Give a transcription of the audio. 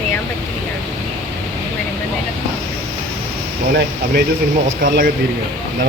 ചെയ്യാൻ പറ്റില്ല. ഇനി വരുമ്പോൾ എന്തെങ്കിലുമൊക്കെ നോക്കാം. മോനെ, അഭിനയിച്ച സിനിമ ഓസ്കാറിലൊക്കെ എത്തിയിരിക്കുകയാണ്. എന്താണ്?